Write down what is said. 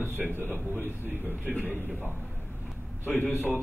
选择的不会是一个最便宜的方案，所以就是说。